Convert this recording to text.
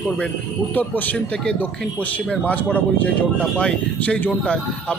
করবেন। উত্তর পশ্চিম থেকে দক্ষিণ পশ্চিমের মাঝ বরাবরই যে জোনটা পাই সেই জোনটায়।